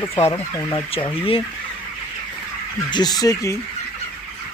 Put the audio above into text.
Farm होना चाहिए, जिससे कि।